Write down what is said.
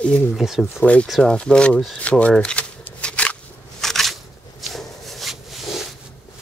You can get some flakes off those for.